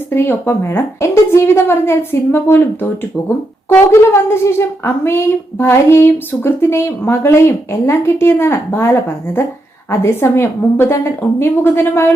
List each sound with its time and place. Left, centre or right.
0.1 s speech: left